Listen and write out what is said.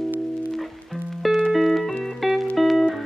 (no speech)